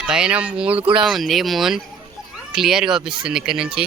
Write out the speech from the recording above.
పైన మూన్ కూడా ఉంది. మూన్ క్లియర్ గా అవుపిస్తుంది ఇక్కడ నుంచి.